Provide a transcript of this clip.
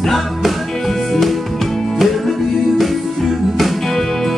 Not much to say, telling you it's true.